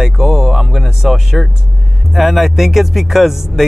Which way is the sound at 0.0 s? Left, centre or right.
Centre.